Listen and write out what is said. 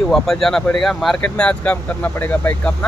वापस जाना पड़ेगा मार्केट में, आज काम करना पड़ेगा बाइक का अपना।